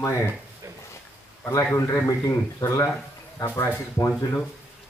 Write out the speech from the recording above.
ଆମେ ପାରଳାଖେମୁଣ୍ଡିରେ ମିଟିଂ ସରିଲା, ତାପରେ ଆସିକି ପହଞ୍ଚିଲୁ।